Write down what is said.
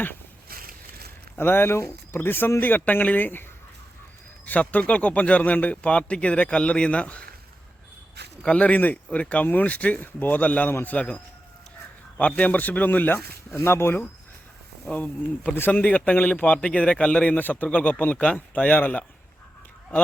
അതായാലും പ്രതിസന്ധി ഘട്ടങ്ങളിൽ ശത്രുക്കൾക്കൊപ്പം ചേർന്നുകൊണ്ട് പാർട്ടിക്കെതിരെ കല്ലെറിയുന്നത് ഒരു കമ്മ്യൂണിസ്റ്റ് ബോധമല്ല എന്ന് മനസ്സിലാക്കണം. പാർട്ടി മെമ്പർഷിപ്പിലൊന്നുമില്ല, എന്നാൽ പോലും പ്രതിസന്ധി ഘട്ടങ്ങളിൽ പാർട്ടിക്കെതിരെ കല്ലെറിയുന്ന ശത്രുക്കൾക്കൊപ്പം നിൽക്കാൻ തയ്യാറല്ല.